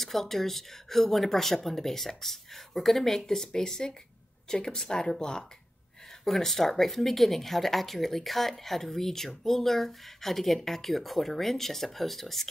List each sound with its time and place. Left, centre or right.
0.0 s speech: centre
6.2 s speech: centre